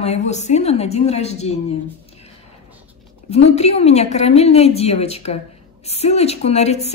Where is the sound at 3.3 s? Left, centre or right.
Centre.